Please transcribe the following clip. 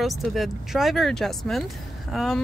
To the driver adjustment.